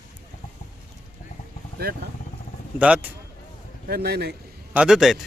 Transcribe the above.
दात? नाही नाही. आदत आहेत.